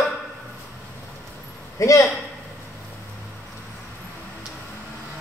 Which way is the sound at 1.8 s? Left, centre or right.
Left.